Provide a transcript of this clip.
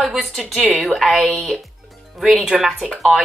I was to do a really dramatic eye